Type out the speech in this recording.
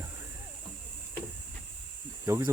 여기서.